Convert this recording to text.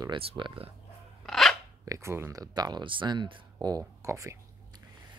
Cigarettes were the equivalent of dollars and or coffee.